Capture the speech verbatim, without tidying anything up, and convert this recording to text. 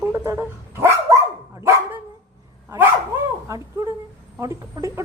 കൊടുത്തടാ, അടിക്കൂടാ ഞാൻ, അടി അടിക്കൂടാ ഞാൻ, അടി അടി.